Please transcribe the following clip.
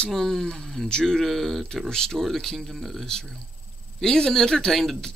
And Judah to restore the kingdom of Israel. He even entertained